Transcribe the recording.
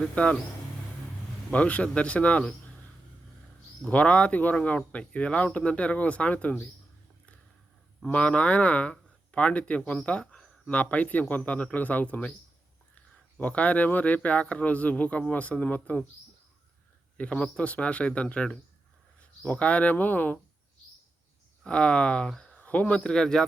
ఫలితాలు, భవిష్యత్ దర్శనాలు ఘోరాతి ఘోరంగా ఉంటున్నాయి. ఇది ఎలా ఉంటుందంటే ఒక సామెత ఉంది, మా నాయన పాండిత్యం కొంత, నా పైత్యం కొంత అన్నట్లుగా సాగుతున్నాయి. ఒక ఆయనేమో రేపే ఆఖరి రోజు భూకంపం వస్తుంది, మొత్తం ఇక మొత్తం స్మాష్ అయ్యిద్ది అంటాడు. ఒక ఆయనేమో హోంమంత్రి గారి జాతకం.